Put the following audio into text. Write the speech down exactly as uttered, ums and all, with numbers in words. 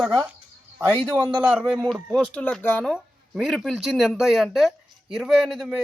ఐదు వందల అరవై మూడు పోస్టులకు గాను మీరు పిలిచింది ఎంత అంటే ఇరవై ఎనిమిది.